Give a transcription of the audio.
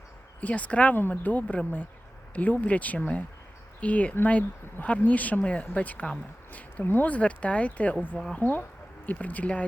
Яскравими, добрими, люблячими і найгарнішими батьками. Тому звертайте увагу і приділяйте.